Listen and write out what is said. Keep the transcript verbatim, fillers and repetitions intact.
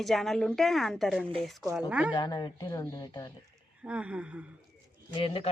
జానలు ఉంటే అంత రెండు వేసుకోవాలనా? ఒక దాన పెట్టి రెండు పెట్టాలి. ఆహాహా. ఎందుకంటే.